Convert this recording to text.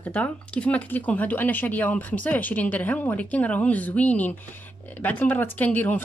هكذا كيف ما قلت لكم، هادو أنا شارياهم ب 25 درهم، ولكن راهم زوينين. بعض المرات كنديرهم.